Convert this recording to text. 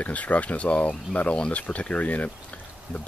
The construction is all metal in this particular unit. The